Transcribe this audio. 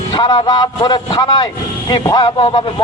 সারা রাত ধরে থানায় কি ভয়াবহভাবে।